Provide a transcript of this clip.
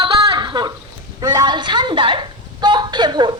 আবার ভোট, লাল ঝান্ডার পক্ষে ভোট।